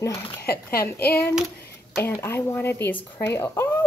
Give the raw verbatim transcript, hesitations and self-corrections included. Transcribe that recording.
Not get them in. And I wanted these Crayola. Oh,